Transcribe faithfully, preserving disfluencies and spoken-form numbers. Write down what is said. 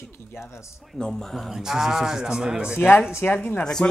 Chiquilladas. No mames. No manches, eso sí está medio. Si, al- si alguien la recuerda.